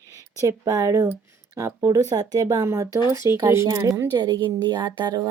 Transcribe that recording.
చెప్పాడు. అప్పుడు సత్యభామతో శ్రీకృష్ణుడి కళ్యాణం జరిగింది. ఆ తర్వాత.